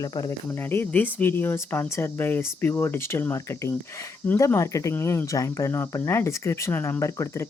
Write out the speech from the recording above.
போகிறதுக்கு முன்னாடி, this video sponsored by SPO Digital Marketing. இந்த மார்க்கெட்டிங்கையும் ஜாயின் பண்ணணும் அப்படின்னா டிஸ்கிரிப்ஷனில் நம்பர் கொடுத்துருக்கேன்.